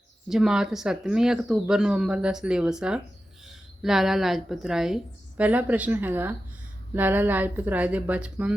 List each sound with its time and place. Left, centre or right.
0.3 s a woman's voice: centre